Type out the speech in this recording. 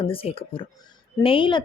வந்து சேர்க்க போகிறோம். நெய்யில்.